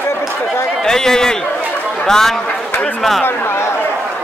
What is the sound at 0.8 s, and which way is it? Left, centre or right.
A man's voice, centre.